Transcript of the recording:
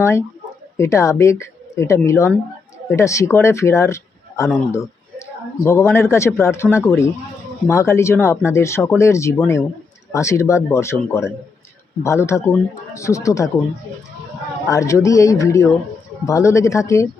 নয়, এটা আবেগ, এটা মিলন, এটা শিকড়ে ফেরার আনন্দ। ভগবানের কাছে প্রার্থনা করি মা কালী যেন আপনাদের সকলের জীবনেও আশীর্বাদ বর্ষণ করেন। ভালো থাকুন, সুস্থ থাকুন। আর যদি এই ভিডিও ভালো লেগে থাকে।